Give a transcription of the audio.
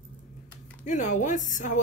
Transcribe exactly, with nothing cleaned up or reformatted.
You know, once I